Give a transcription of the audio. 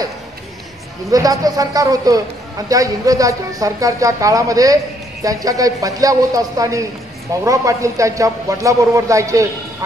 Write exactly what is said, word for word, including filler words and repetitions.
इंग्रजाचं सरकार होतं आणि त्या इंग्रजाच्या सरकारच्या काळामध्ये त्यांच्या काही बदल्या होत असताना भाऊराव पाटील त्यांच्या वडिलाबरोबर जायचे.